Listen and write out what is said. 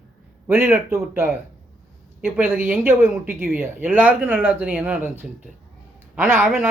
வெளியில் எடுத்து விட்டா. இப்போ இதுக்கு எங்கே போய் முட்டிக்குவியா? எல்லாருக்கும் நல்லா தெரியும் என்ன நடந்துச்சுன்ட்டு. ஆனால் அவன்.